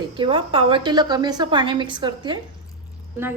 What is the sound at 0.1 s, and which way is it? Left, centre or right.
A woman's voice, centre.